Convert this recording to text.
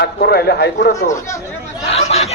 हात करू राहिले, हाय कुठं तो?